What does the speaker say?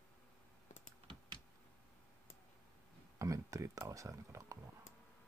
I mean 3,000 kunak koma.